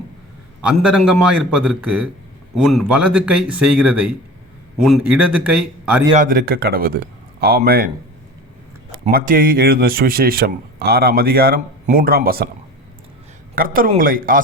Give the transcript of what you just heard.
அந்தரங்கமாயிருப்பதற்கு உன் வலது கை செய்கிறதை உன் இடது கை அறியாதிருக்க கடவது. ஆமென். மத்தேயு எழுதின சுவிசேஷம் 6ஆம் அதிகாரம் 3ஆம் வசனம். கர்த்தர் உங்களை.